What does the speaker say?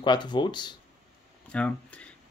4 volts. Tá?